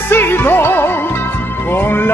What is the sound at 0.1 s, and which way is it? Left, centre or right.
Music, left.